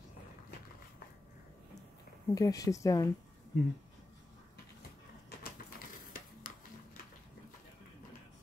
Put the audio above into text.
I guess she's done.